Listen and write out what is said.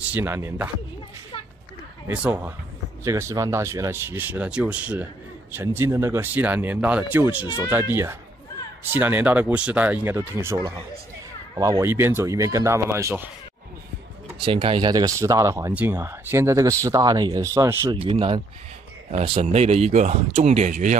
西南联大。没错啊，这个师范大学呢，其实呢就是曾经的那个西南联大的旧址所在地啊。西南联大的故事大家应该都听说了哈，好吧，我一边走一边跟大家慢慢说。先看一下这个师大的环境啊，现在这个师大呢也算是云南省内的一个重点学校。